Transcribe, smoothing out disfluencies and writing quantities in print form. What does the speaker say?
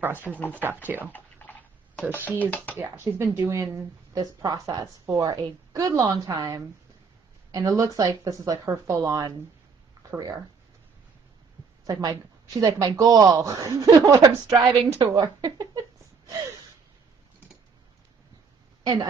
Brushes and stuff too. So she's been doing this process for a good long time, and it looks like this is like her full-on career. It's like she's like my goal, what I'm striving towards. And